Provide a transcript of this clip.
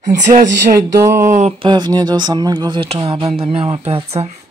Więc ja dzisiaj pewnie do samego wieczora będę miała pracę.